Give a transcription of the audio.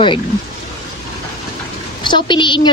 So, piliin nyo.